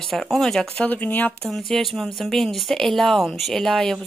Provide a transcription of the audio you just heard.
10 Ocak Salı günü yaptığımız yarışmamızın birincisi Ela olmuş. Ela Yavuz.